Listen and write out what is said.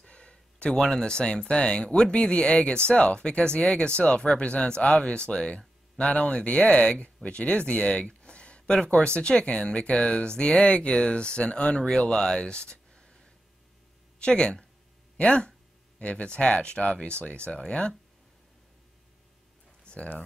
to one and the same thing, would be the egg itself, because the egg itself represents, obviously, not only the egg, which it is the egg, but of course the chicken, because the egg is an unrealized chicken. Yeah? If it's hatched, obviously, so, yeah? So.